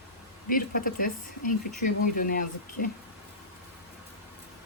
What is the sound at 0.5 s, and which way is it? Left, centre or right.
Speech, left.